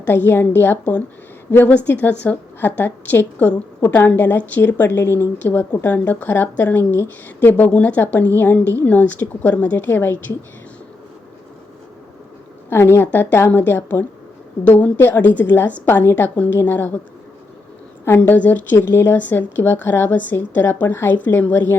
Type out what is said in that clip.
आता ही अंडी आपण व्यवस्थित असं हातात चेक करून कुठं अंड्याला चीर पडलेली नाही किंवा कुठं अंडं खराब तर नाही आहे ते बघूनच आपण ही अंडी नॉनस्टिक कुकरमध्ये ठेवायची. आणि आता त्यामध्ये आपण 2 ते 2.5 ग्लास पाणी टाकून घेणार आहोत. अंडं जर चिरलेलं असेल किंवा खराब असेल तर आपण हाय फ्लेमवर ही